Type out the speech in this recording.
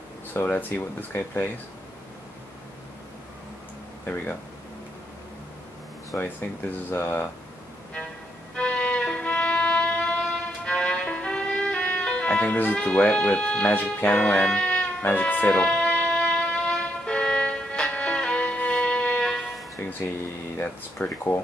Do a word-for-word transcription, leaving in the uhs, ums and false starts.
So let's see what this guy plays. There we go. So I think this is a I think this is a duet with Magic Piano and Magic Fiddle. So you can see that's pretty cool.